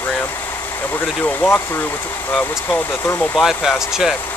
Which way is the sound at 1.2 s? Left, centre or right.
Left.